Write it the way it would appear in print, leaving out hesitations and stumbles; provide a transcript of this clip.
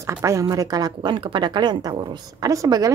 Apa yang mereka lakukan kepada kalian, Taurus? Ada sebagian.